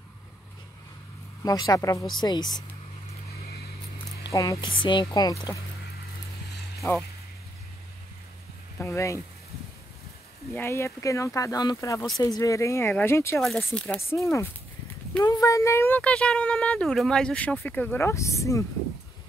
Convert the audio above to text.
Mostrar pra vocês como que se encontra. Ó. Também. E aí é porque não tá dando pra vocês verem ela. A gente olha assim pra cima, não vê nenhuma cajaruna madura, mas o chão fica grossinho.